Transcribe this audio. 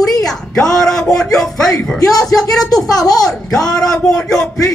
God, I want your favor. Dios, yo quiero tu favor. God, I want your peace.